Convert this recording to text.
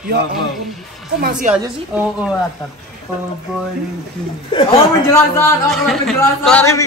Ya ampun. Kok masih aja sih? Oh, atap. Oh, penjelasan. Oh, kalau penjelasan.